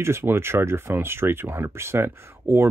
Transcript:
You just want to charge your phone straight to 100% or